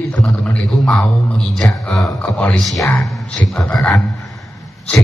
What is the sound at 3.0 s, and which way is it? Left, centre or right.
Speech, centre.